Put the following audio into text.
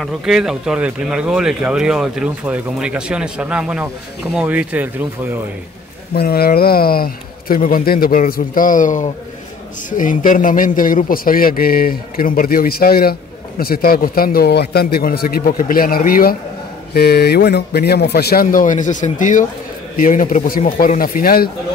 Ruquet, autor del primer gol, el que abrió el triunfo de Comunicaciones. Hernán, bueno, ¿cómo viviste el triunfo de hoy? Bueno, la verdad estoy muy contento por el resultado. Internamente el grupo sabía que era un partido bisagra. Nos estaba costando bastante con los equipos que pelean arriba. Y bueno, veníamos fallando en ese sentido y hoy nos propusimos jugar una final.